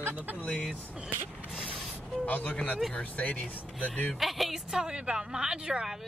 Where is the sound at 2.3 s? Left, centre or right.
Left.